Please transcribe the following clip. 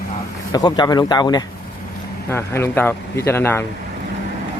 แต่คมจับให้หลวงตาพวกเนี้ย ให้หลวงตาพิจารณา